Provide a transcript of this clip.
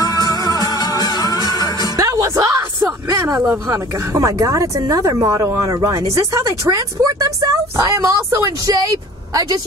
That was awesome! Man, I love Hanukkah. Oh my god, it's another model on a run. Is this how they transport themselves? I am also in shape. I just